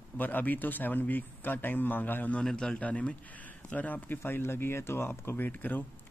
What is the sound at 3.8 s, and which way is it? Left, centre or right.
Speech, left.